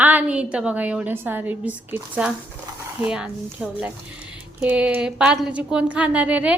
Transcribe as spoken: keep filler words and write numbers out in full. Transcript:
आणि इथं बघा, एवढ्या सारे बिस्किटचा हे आणून ठेवलाय. हे पार्लेजी कोण खाणार आहे रे?